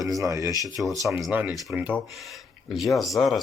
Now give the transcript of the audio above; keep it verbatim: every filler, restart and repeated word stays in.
Не знаю, я ще цього сам не знаю, не експериментував. Я зараз.